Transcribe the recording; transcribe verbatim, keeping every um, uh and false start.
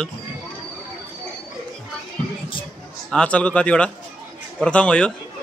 आँचलको कतिवटा प्रथम हो यो?